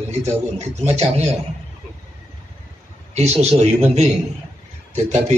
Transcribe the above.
Kita pun kita macamnya. He's also a human being. Tetapi